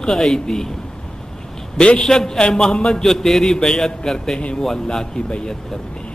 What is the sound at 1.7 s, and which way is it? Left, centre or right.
A man's voice, left.